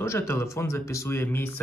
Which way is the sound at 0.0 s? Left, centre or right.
Centre.